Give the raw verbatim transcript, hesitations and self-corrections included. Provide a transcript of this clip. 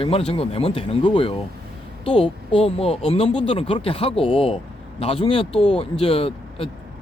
백만 원 정도 내면 되는 거고요. 또 어 뭐 없는 분들은 그렇게 하고 나중에 또 이제.